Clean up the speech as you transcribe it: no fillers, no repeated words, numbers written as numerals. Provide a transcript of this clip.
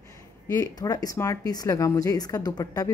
ये थोड़ा smart piece लगा मुझे। इसका दुपट्टा भी।